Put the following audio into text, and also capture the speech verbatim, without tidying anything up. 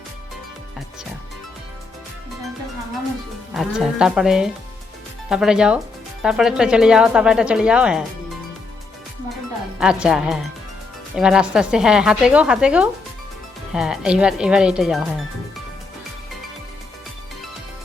আচ্ছা। আচ্ছা, তারপরে তারপরে যাও, তারপরে একটা চলে যাও, তারপরে একটা চলে যাও। হ্যাঁ, আচ্ছা, হ্যাঁ, এবার আস্তে আস্তে, হ্যাঁ, হাতে গো, হাতে গো, হ্যাঁ, এইবার এবার এটা যাও, হ্যাঁ।